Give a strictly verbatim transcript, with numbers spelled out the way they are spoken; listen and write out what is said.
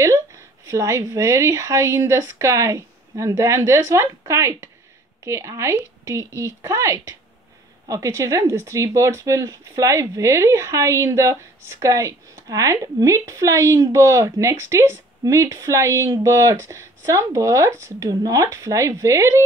Fly very high in the sky. And then there's one kite. K I T E, kite. Okay, children, these three birds will fly very high in the sky. And mid-flying bird. Next is mid-flying birds. Some birds do not fly very